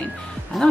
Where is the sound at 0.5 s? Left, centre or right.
Centre.